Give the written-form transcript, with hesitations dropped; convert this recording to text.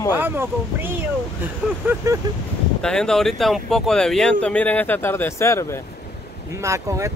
Vamos con frío. Está haciendo ahorita un poco de viento, miren este atardecer, ve. Más con